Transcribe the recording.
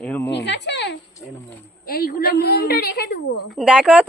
ঠিক আছে, এইগুলো মোমটা রেখে দেবো। দেখো।